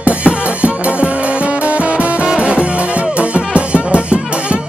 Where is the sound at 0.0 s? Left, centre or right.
Right.